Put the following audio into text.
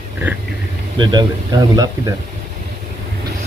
ले डाल, कहाँ गुलाब किधर?